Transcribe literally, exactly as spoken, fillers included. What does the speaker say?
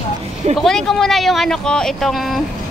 Kukunin ko muna yung ano ko, itong.